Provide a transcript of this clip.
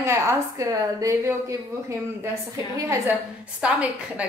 I ask, they will give him this. He has a stomach.